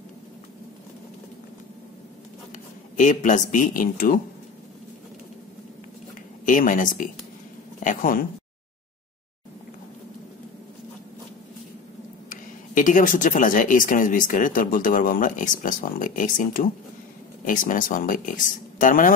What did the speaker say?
A plus B into A minus B. এখন এটিকে আবার সূত্রে ফেলা যায় এ square minus B স্কোয়ারের, তাহলে বলতে পারবো আমরা x plus one by x into x minus one by x। তার মানে।